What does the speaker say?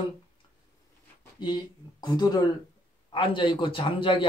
이 구두를 앉아있고 잠자기.